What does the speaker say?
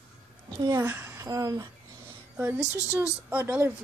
Yeah, but this was just another.